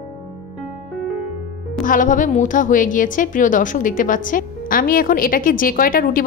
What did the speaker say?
ভালোভাবে মুথা হয়ে গিয়েছে প্রিয় দর্শক, দেখতে পাচ্ছেন। আমি এখন এটাকে যে কয়টা রুটি